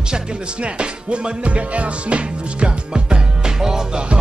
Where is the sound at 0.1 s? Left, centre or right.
Right.